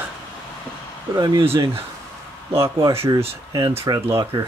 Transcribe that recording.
But I'm using lock washers and threadlocker.